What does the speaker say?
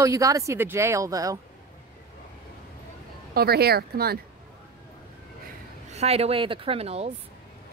Oh, you got to see the jail, though. Over here, come on. Hide away the criminals.